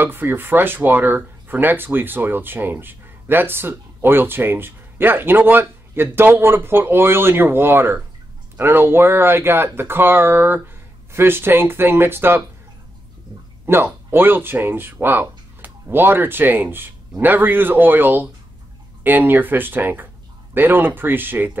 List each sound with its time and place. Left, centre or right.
0.0 s speech: right
13.7 s speech: right